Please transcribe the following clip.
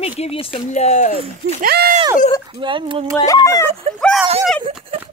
Me give you some love. No! No! Run!